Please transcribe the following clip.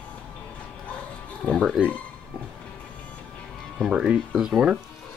Number 8. Number 8 is the winner.